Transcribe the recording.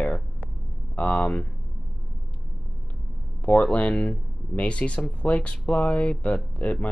Portland may see some flakes fly, but it might.